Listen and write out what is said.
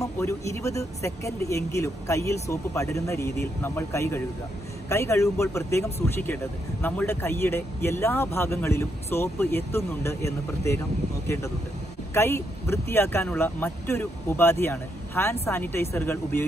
ഒരു 20 സെക്കൻഡ് എങ്കിലും കയ്യിൽ സോപ്പ് പടരുന്ന രീതിയിൽ നമ്മൾ കൈ കഴുകുക. കൈ കഴുകുമ്പോൾ പ്രത്യേകം സൂക്ഷിക്കേണ്ടത് നമ്മളുടെ കൈയുടെ എല്ലാ ഭാഗങ്ങളിലും സോപ്പ് എത്തുന്നുണ്ട് എന്ന് പ്രത്യേകം നോക്കേണ്ടതുണ്ട്. കൈ വൃത്തിയാക്കാനുള്ള മറ്റൊരു ഉപാധിയാണ് ഹാൻഡ് സാനിറ്റൈസറുകൾ.